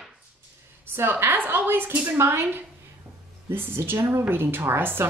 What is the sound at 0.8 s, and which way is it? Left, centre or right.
A woman's voice, right.